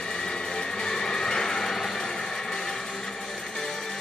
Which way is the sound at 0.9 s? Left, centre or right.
Centre.